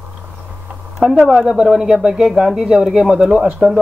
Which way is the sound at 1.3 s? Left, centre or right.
Centre.